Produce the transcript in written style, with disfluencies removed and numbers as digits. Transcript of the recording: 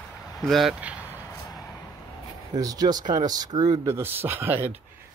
that is just kind of screwed to the side.